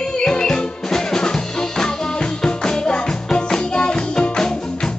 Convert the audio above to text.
あなたがいて私がいて。